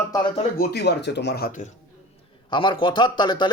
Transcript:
তালে তালে গতি বাড়ছে তোমার হাতের, আমার কথার তালে তালে।